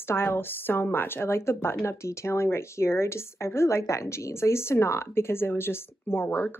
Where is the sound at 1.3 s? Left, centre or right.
Left.